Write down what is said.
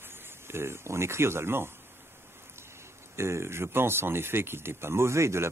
On écrit aux Allemands. Je pense en effet qu'il n'est pas mauvais de la